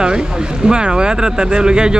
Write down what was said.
¿Saben? Bueno, voy a tratar de bloquear. Yo